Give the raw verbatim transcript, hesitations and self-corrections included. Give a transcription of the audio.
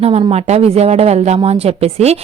అనమాట, విజయవాడ వెళ్దాము అని చెప్పేసి.